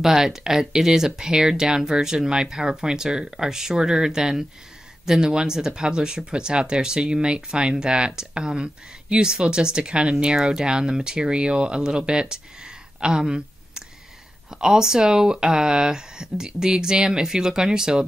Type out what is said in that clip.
But it is a pared down version. My PowerPoints are shorter than the ones that the publisher puts out there, so you might find that useful just to kind of narrow down the material a little bit. Also, the exam, if you look on your syllabus,